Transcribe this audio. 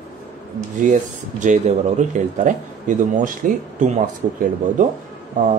GS ಜಯದೇವರವರು ಹೇಳ್ತಾರೆ. ಇದು mostly 2 ಮಾರ್ಕ್ಸ್ಗೂ ಕೇಳ್ಬೋದು.